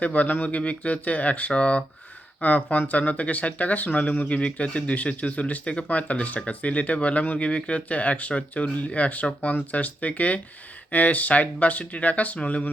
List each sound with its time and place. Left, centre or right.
0.0 s speech: left